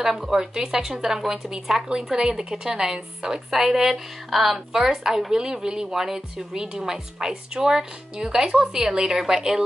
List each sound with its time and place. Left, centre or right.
0.0 s speech: centre